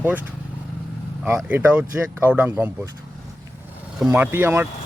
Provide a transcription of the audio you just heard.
Compost, আর এটা হচ্ছে cow dung compost. তো মাটি আমার